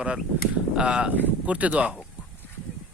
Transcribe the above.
করতে দেওয়া হোক।